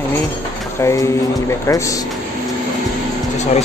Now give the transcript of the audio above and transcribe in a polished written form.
Ini pakai backrest, aksesoris.